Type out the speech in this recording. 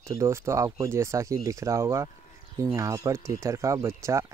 तो दोस्तों आपको जैसा कि दिख रहा होगा कि यहाँ पर तीतर का बच्चा।